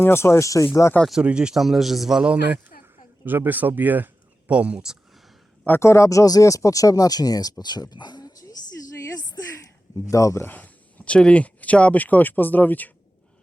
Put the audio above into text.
Niosła jeszcze iglaka, który gdzieś tam leży zwalony, żeby sobie pomóc. A kora brzozy jest potrzebna, czy nie jest potrzebna? No oczywiście, że jest. Dobra. Czyli chciałabyś kogoś pozdrowić?